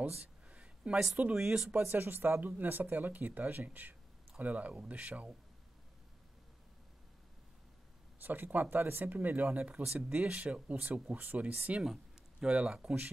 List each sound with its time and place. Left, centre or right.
0.5 s a sound: right
1.3 s speech: centre
1.8 s speech: right
8.2 s speech: right
12.4 s speech: right